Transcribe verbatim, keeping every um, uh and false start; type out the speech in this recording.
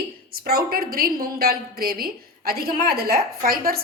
Sprouted green moong dal gravy. அதிகமாக அதில் fibre.